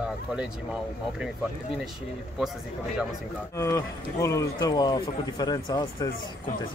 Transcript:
Colegii m-au primit foarte bine și pot să zic că deja mă simt ca. Golul tău a făcut diferența astăzi, cum te simți?